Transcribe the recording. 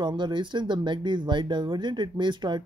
Stronger resistance. The MACD is wide divergent. It may start.